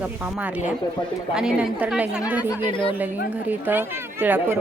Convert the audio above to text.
गप्पा मारल्या आणि नंतर लगीन घरी गेलो. लगीन घरी तर तिळापूर.